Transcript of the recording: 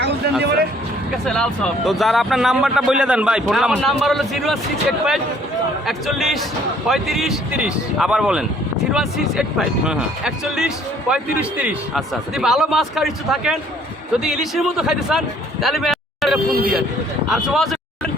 ঠিক আছে, লাল সব। তো যার আপনার নাম্বারটা বলে দেন ভাই, ফোন নাম্বার। আমার নাম্বার হলো 01685413530। আবার বলেন। 01685 হ্যাঁ হ্যাঁ 413530। আচ্ছা আচ্ছা যদি ভালো মাছ খাওয়ার ইচ্ছা থাকেন, যদি ইলিশের মতো খাইতে চান, তাহলে ফোন দিয়ে আর যোগাযোগ।